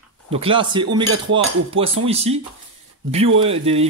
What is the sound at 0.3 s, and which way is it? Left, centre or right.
Speech, centre.